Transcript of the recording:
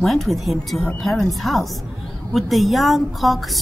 Went with him to her parents' house, with the young cock.